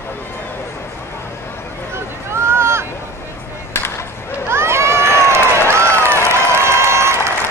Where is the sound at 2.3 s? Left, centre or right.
Right.